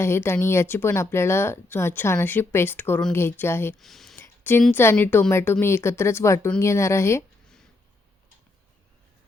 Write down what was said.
आहेत आणि याची पण आपल्याला छान अशी पेस्ट करून घ्यायची आहे. चिंच आणि टोमॅटो मी एकत्रच वाटून घेणार आहे.